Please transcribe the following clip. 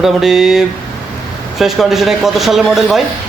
মোটামুটি ফ্রেশ কন্ডিশনে। কত সালের মডেল ভাই?